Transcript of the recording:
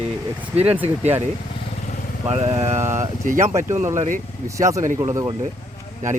Experience കിട്ടിയാൽ ചെയ്യാൻ പറ്റുമെന്നുള്ളൊരു വിശ്വാസം എനിക്കുള്ളത് കൊണ്ട് ഞാൻ.